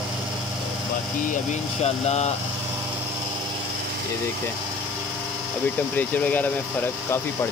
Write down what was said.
बाकी अभी इंशाल्लाह ये देखें, अभी टेम्परेचर वगैरह में फ़र्क काफ़ी पड़।